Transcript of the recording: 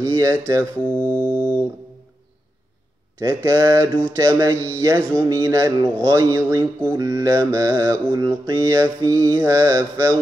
تفور. تكاد تميز من الغيظ كلما ألقي فيها.